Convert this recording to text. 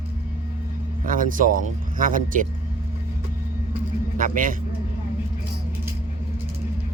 5,200 5,700 นับไหม